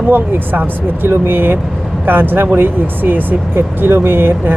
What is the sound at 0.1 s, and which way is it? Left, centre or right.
Speech, right.